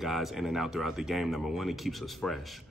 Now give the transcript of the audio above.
Guys in and out throughout the game. Number one, it keeps us fresh.